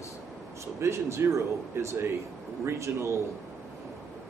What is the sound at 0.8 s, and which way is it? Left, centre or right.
Speech, right.